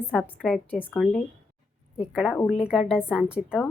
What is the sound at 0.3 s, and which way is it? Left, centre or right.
Speech, centre.